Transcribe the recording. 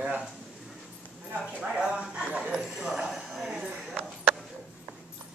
Yeah. I know, it came right up. Yeah, it came right up.